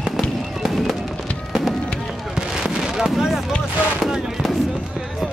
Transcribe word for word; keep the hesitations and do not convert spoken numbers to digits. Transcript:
La playa, ¿cómo está la playa?